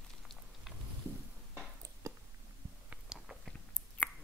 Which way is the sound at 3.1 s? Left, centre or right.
Centre.